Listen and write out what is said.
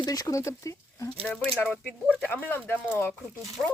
Дочку не топти. Ви народ підбурте, а ми вам дамо круту зброю.